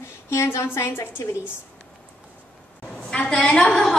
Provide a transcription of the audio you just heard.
Hands-on science activities. At the end of the